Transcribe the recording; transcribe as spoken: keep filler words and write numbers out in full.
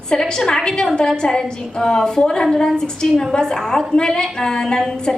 Selection ಆಗಿದ್ದೆ ಒಂಥರ challenging. Four hundred and sixteen members ಆದಮೇಲೆ ನನ್ನ.